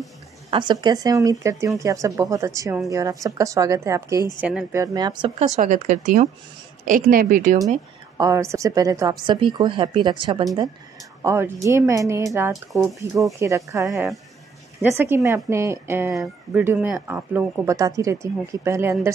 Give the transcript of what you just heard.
आप सब कैसे हैं? उम्मीद करती हूँ कि आप सब बहुत अच्छे होंगे और आप सबका स्वागत है आपके इस चैनल पे। और मैं आप सबका स्वागत करती हूँ एक नए वीडियो में। और सबसे पहले तो आप सभी को हैप्पी रक्षाबंधन। और ये मैंने रात को भिगो के रखा है। जैसा कि मैं अपने वीडियो में आप लोगों को बताती रहती हूँ कि पहले अंदर।